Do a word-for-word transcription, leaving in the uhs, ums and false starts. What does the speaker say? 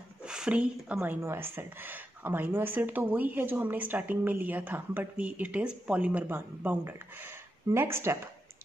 Free amino acid. Amino acid तो वही है जो हमने स्टार्टिंग में लिया था, but we it is polymer bounded. Next step.